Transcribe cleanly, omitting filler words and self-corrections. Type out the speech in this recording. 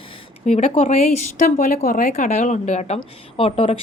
ഇവിടെ കുറേ ഇഷ്ടം പോലെ കുറേ കടകളുണ്ട് കേട്ടോ. ഓട്ടോറിക്ഷ.